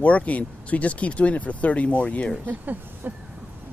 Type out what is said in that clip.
Working, so he just keeps doing it for 30 more years.